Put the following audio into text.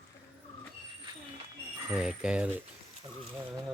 കയറ്.